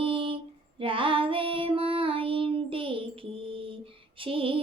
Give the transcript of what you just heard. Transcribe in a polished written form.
రావే మా ఇంటికి.